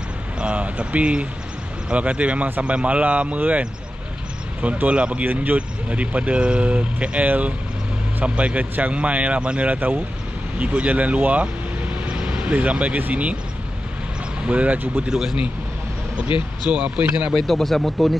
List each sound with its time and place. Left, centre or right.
0.4 s speech: right
4.8 s speech: right
5.2 s speech: right
5.9 s speech: right
14.4 s speech: right
15.0 s speech: centre
16.7 s speech: right
17.4 s speech: centre